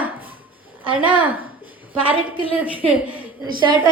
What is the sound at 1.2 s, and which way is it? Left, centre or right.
Speech, centre.